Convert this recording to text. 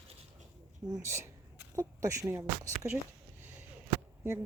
Ось. Тут точно яблуко, скажіть. Як